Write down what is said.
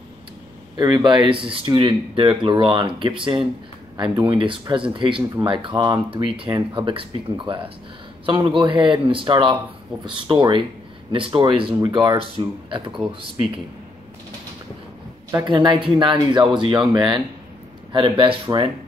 Everybody, this is student Derek Leron Gibson. I'm doing this presentation for my COM 310 public speaking class. So I'm going to go ahead and start off with a story. And this story is in regards to ethical speaking. Back in the 1990s, I was a young man, had a best friend.